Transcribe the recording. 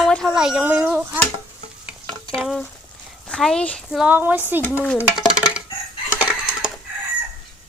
ไว้เท่าไหร่ยังไม่รู้ครับ ยัง ใครลองไว้40,000